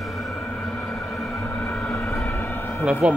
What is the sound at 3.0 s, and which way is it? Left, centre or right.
Speech, right.